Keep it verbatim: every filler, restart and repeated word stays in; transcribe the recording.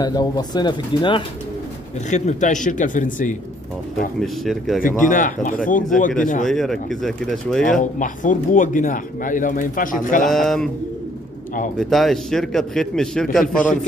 لو بصينا في الجناح، الختم بتاع الشركة الفرنسية. آه ختم الشركة يا في جماعة. طب الجناح، محفور جوه ركزها كده الجناح. شوية، ركزها كده شوية. اهو محفور جوه الجناح، ما لو ما ينفعش يتخلع. حمام اهو بتاع الشركة بختم الشركة بختم الشركة. الفرنسية.